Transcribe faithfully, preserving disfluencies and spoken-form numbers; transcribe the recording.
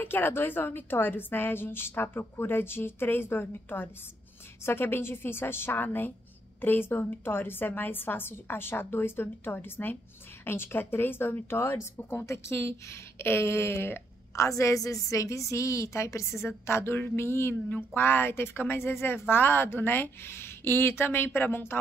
Que era dois dormitórios, né? A gente tá à procura de três dormitórios. Só que é bem difícil achar, né? Três dormitórios, é mais fácil achar dois dormitórios, né? A gente quer três dormitórios por conta que é, às vezes vem visita, aí precisa estar dormindo em um quarto, aí fica mais reservado, né? E também para montar